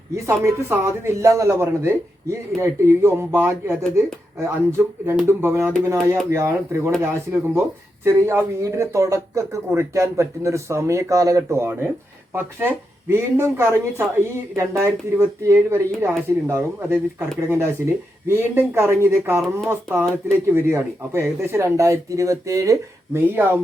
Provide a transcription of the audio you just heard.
ഈ സമയത്ത് സാധ്യത ഇല്ല എന്നല്ല പറയണത്. ഈ അതായത് 5ഉം 2ഉം ഭവനാധിപനായ വ്യാഴം ത്രികോണ രാശിയിൽ വെക്കുമ്പോൾ ചെറിയ ആ വീടിന് തുടക്കമൊക്കെ കുറിക്കാൻ പറ്റുന്ന ഒരു സമയ കാലഘട്ടമാണ്. പക്ഷെ വീണ്ടും കറങ്ങി ഈ 2027 വരെ ഈ രാശിയിൽ ഉണ്ടാകും. അതായത് കർക്കിടകൻ രാശിയിൽ വീണ്ടും കറങ്ങി ഇത് കർമ്മസ്ഥാനത്തിലേക്ക് വരികയാണ്. അപ്പൊ ഏകദേശം 2027 മെയ് ആകുമ്പോൾ.